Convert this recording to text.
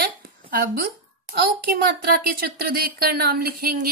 अब औ की मात्रा के चित्र देखकर नाम लिखेंगे।